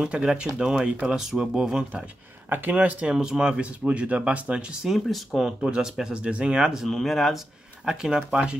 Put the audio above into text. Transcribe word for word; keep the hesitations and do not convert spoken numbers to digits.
Muita gratidão aí pela sua boa vontade. Aqui nós temos uma vista explodida bastante simples, com todas as peças desenhadas e numeradas. Aqui na parte